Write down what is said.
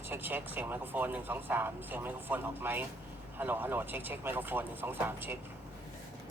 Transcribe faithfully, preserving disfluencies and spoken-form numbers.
เช็คเช็คเสียงไมโครโฟนหนึ่งสองสามเสียงไมโครโฟนออกไหมฮัลโหลฮัลโหลเช็คเช็คไมโครโฟนหนึ่งสองสามเช็ค